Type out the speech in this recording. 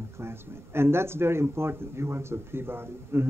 Classmate. And that's very important. You went to Peabody?